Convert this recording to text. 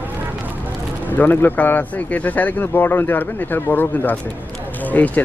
এই যে অনেকগুলো কালার আছে, এটা চাইলে কিন্তু বড়টাও নিতে পারবেন, এটার বড়ও কিন্তু আছে এই স্টাইল।